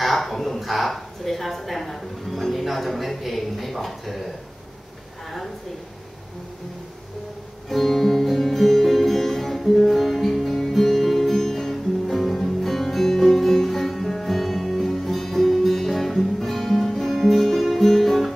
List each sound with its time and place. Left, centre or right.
0.0 s a woman's voice: centre
7.7 s music: centre